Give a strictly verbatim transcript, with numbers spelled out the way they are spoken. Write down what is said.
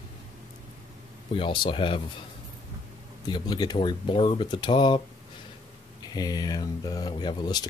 We also have the obligatory blurb at the top, and uh, we have a list of